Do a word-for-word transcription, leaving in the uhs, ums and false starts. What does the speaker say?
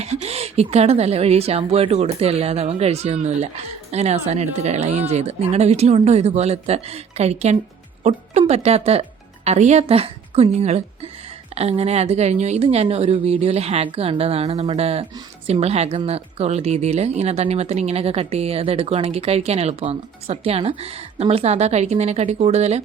ഇക്കാടെ തലവഴി ഷാമ്പു ആയിട്ട് കൊടുത്തതല്ലാതെ അവൻ കഴിച്ചതൊന്നുമില്ല. അങ്ങനെ അവസാനം എടുത്ത് കളയുകയും ചെയ്തു. നിങ്ങളുടെ വീട്ടിലുണ്ടോ ഇതുപോലത്തെ കഴിക്കാൻ ഒട്ടും പറ്റാത്ത അറിയാത്ത കുഞ്ഞുങ്ങൾ? അങ്ങനെ അത് കഴിഞ്ഞു. ഇത് ഞാൻ ഒരു വീഡിയോയിൽ ഹാക്ക് കണ്ടതാണ്, നമ്മുടെ സിമ്പിൾ ഹാക്ക് എന്നൊക്കെ ഉള്ള രീതിയിൽ ഇങ്ങനെ തണ്ണിമത്തൻ ഇങ്ങനെയൊക്കെ കട്ട് ചെയ്ത് എടുക്കുകയാണെങ്കിൽ കഴിക്കാൻ എളുപ്പമാണ്. സത്യമാണ്, നമ്മൾ സാധാ കഴിക്കുന്നതിനെക്കാട്ടി കൂടുതൽ.